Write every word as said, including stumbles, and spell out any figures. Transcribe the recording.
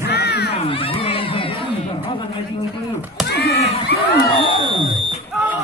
Dorongan tinggi.